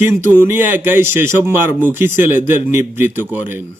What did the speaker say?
কিন্তু উনি একাই সেসব মারমুখী ছেলেদের নিবৃত করেন।